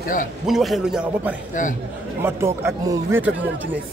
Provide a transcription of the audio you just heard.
Bu ñu waxee lu ñaaw ba pare, ma toog ak moom, wéet ak moom ci néeg.